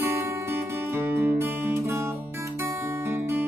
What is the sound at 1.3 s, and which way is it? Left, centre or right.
Guitar, right.